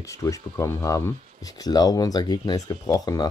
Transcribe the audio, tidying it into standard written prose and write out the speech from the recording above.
durchbekommen haben. Ich glaube, unser Gegner ist gebrochen nach